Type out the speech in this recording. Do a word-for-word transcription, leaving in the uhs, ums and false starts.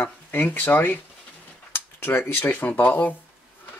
Ink, sorry, directly straight from the bottle.